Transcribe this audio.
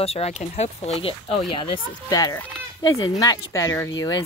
Closer I can hopefully get, oh yeah, this is better. This is much better view, isn't it?